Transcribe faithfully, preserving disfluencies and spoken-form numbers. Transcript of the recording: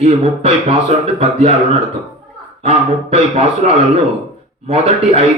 ఈ ముప్పై పాసులు అంటే పద్యాలు అని అర్థం. ఆ ముప్పై పాసురాలలో మొదటి ఐదు.